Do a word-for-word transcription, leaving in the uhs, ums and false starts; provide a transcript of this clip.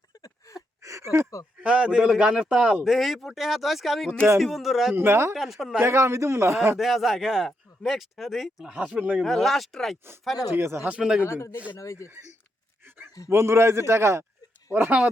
হ্যাঁ। ওটা হলো গানের তাল। দেহি পুটে হাত আজকে আমি বুঝছেন? নিছি বন্ধুরা, না, টেনশন নাই। টাকা আমি দিব না। হ্যাঁ, দেয়া যাক। হ্যাঁ, নেক্সট। হ্যাঁ, দেহি। হাসবেন না কিন্তু। হ্যাঁ, last try, final. ঠিক আছে, হাসবেন না কিন্তু। দেখে না, ওই যে। বন্ধুরা, এই যে টাকা ওরা আমার।